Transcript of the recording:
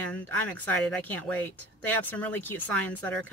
And I'm excited. I can't wait. They have some really cute signs that are